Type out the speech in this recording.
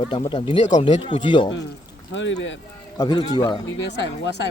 တမ်မတန်ဒီနေ့အကောင်တည်းပူကြီးတော့။ ဟုတ်ပြီပဲ။ ဘာဖြစ်လို့ကြီးသွားတာ။ ဒီပဲဆိုင်ဝါဆိုင်။